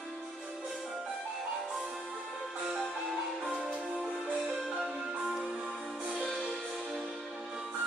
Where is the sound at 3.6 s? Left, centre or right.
Right.